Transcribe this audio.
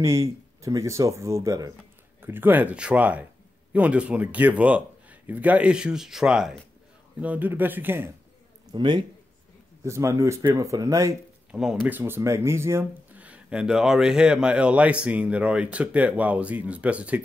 Need to make yourself feel better. Because you're going to have to try. You don't just want to give up. If you got issues, try. You know, do the best you can. For me, this is my new experiment for the night, along with mixing with some magnesium. And I already had my L-lysine that I already took that while I was eating. It's best to take